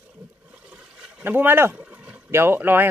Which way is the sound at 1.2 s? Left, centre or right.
Right.